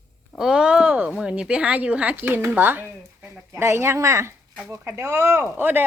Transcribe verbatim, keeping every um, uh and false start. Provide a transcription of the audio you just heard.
โอ้มื้อนี้ไปหาอยู่หากินบ่ เออไปรับจ้าง ได้ยังมา อะโวคาโด โอ้ได้.